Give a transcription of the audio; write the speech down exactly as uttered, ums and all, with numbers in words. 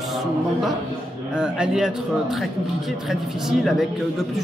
Son mandat euh, allait être très compliqué, très difficile, avec de plus